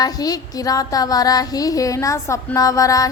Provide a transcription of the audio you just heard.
Kiratha Varahi, Hena Swapna Varahi.